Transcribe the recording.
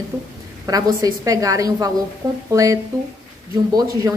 Para vocês pegarem o valor completo de um botijão.